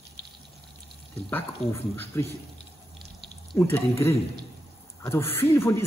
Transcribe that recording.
Den Backofen, sprich unter den Grill. Also viel von